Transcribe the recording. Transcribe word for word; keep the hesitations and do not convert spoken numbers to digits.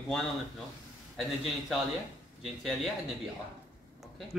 Inguinal lymph node، عندنا genitalia genitalia عندنا P R، okay.